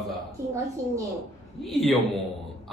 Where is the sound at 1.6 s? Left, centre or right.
Centre.